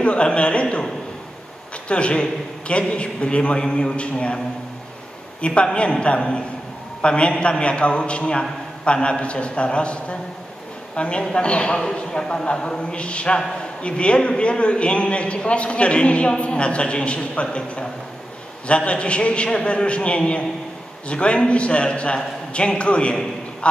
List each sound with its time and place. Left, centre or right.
0.0 s a man's voice: left
1.9 s a man's voice: left
5.4 s a man's voice: left